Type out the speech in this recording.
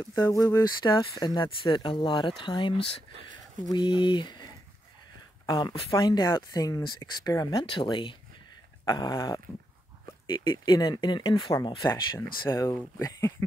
the woo-woo stuff, and that's that a lot of times we find out things experimentally in an informal fashion. So